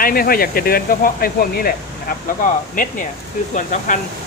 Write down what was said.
ไม่ค่อยอยากจะเดินก็เพราะไอ้พวกนี้แหละนะครับ แล้วก็เม็ดเนี่ยคือส่วนสำคัญ